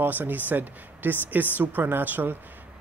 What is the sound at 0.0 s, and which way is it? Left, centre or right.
Speech, right.